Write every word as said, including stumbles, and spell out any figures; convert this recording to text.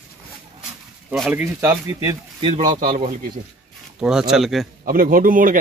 थोड़ा हल्की सी चाल की, तेज तेज बढ़ाओ चाल को हल्की सी। थोड़ा चल के अपने घोटू मोड़ के।